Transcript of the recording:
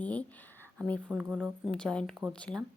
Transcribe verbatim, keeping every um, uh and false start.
দিয়েই আমি ফুলগুলো জয়েন্ট করছিলাম।